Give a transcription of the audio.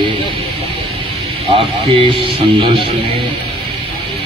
आपके संघर्ष में।